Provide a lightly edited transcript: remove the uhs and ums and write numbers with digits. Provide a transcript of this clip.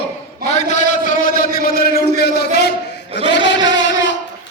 माहित आहे, या सर्व जाती मताने निवडून येत असेल तर जोरदार टाळ्या वाजवा.